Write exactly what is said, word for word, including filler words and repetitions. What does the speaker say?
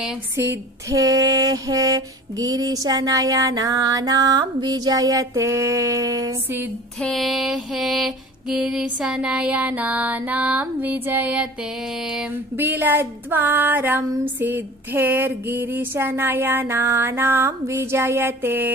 सिद्धेः गिरिशनयनानां विजयते। सिद्धेः गिरिशनयनानां विजयते। बिलद्वारं सिद्धेर्गिरिशनयनानां विजयते।